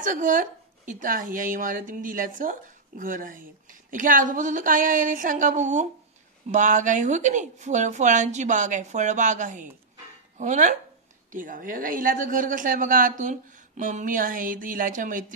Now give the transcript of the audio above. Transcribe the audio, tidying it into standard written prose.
घर इथं आहे, या इमारतीमध्ये इलाचं घर आहे. त्याच्या आजूबाजूला काय आहे रे सांगा बघू. बाग आहे, हो की नाही? फळांची बाग आहे, फळबाग आहे, हो ना? ठीक आहे. हे बघा, इलाचं घर कसं आहे बघा आतून. मम्मी आहे इथं, इलाच्या मैत्रिणी.